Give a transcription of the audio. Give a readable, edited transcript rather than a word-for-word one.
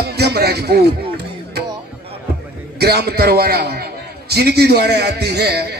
सत्यम राजपूत ग्राम तरवारा जिनकी द्वारा आती है।